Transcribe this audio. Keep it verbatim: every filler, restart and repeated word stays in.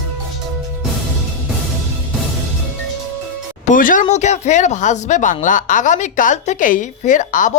পুজোর মুখে ফের ভাসবে বাংলা। আগামী কাল থেকেই ফের আবহাওয়া।